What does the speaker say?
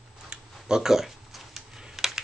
Пока.